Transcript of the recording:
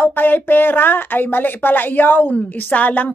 O kaya'y pera, ay mali pala iyon. Isa lang.